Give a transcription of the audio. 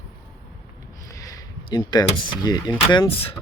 Intense є Intense.